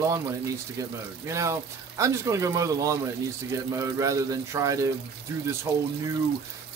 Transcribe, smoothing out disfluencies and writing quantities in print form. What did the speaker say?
Lawn when it needs to get mowed. You know, I'm just going to go mow the lawn when it needs to get mowed rather than try to do this whole new